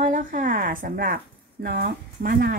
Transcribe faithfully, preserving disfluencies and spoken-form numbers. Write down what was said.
แล้วค่ะสำหรับน้องม้าลาย